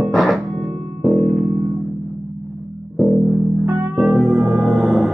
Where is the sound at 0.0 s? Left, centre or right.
Centre.